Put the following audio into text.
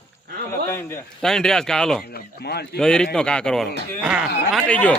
ત્રણ રહ્યા ઘા. હાલો, તો એ રીતનો ઘા કરવાનો. હા, આંટી ગયો.